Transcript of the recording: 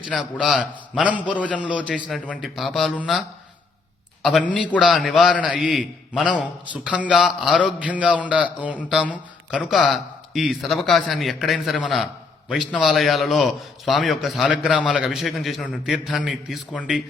కూడా మనం పూర్వజన్మలో చేసినటువంటి పాపాలున్నా అవన్నీ కూడా నివారణ అయ్యి మనం సుఖంగా ఆరోగ్యంగా ఉంటాము. కనుక ఈ సదవకాశాన్ని ఎక్కడైనా సరే మన వైష్ణవాలయాలలో స్వామి యొక్క సాలగ్రామాలకు అభిషేకం చేసినటువంటి తీర్థాన్ని తీసుకోండి.